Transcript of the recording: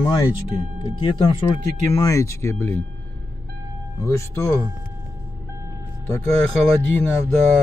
Маечки. Какие там шортики, маечки, блин. Вы что? Такая холодина, да.